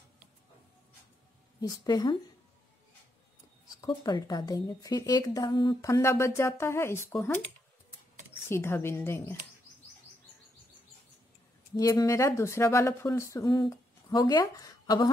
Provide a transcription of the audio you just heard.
इस पे हम इसको पलटा देंगे। फिर एक फंदा बच जाता है, इसको हम सीधा बिन देंगे। ये मेरा दूसरा वाला फूल हो गया। अब हम।